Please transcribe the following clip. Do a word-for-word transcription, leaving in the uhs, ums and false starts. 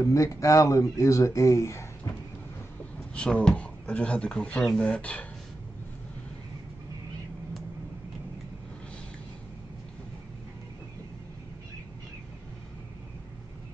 Nick Allen is an A. So I just had to confirm that.